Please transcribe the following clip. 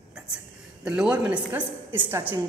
That's it. The lower meniscus is touching.